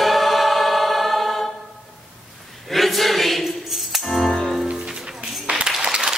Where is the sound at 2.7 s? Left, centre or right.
Centre.